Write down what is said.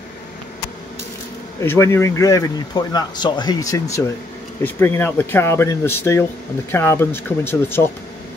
Is when you're engraving, you're putting that sort of heat into it. It's bringing out the carbon in the steel, and the carbon's coming to the top.